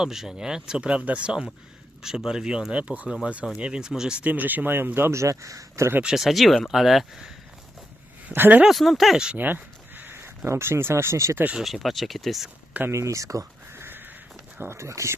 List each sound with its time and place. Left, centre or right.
0.0 s speech: centre
4.2 s speech: right
5.1 s speech: right
6.1 s speech: centre
8.3 s speech: right
8.6 s speech: centre
9.1 s speech: centre
9.4 s speech: right
11.6 s speech: centre
12.9 s speech: right
13.7 s a sound: right
14.7 s speech: right